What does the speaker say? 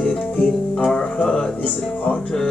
It in our heart is in order.